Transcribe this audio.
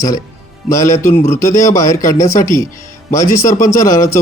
झाले. नाल्यातून मृतदेह बाहेर काढण्यासाठी माजी सरपंच नाना.